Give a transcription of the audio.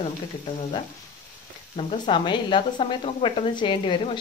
നമുക്ക് കിട്ടുന്നത്. നമുക്ക് സമയമില്ലാത്ത സമയത്ത് നമുക്ക് പെട്ടെന്ന് ചെയ്യേണ്ടി വരും.